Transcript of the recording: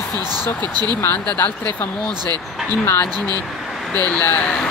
Fisso che ci rimanda ad altre famose immagini del